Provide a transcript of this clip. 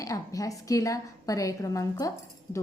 अभ्यास केला, पर्याय क्रमांक 2.